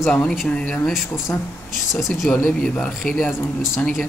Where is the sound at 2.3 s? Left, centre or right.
Centre.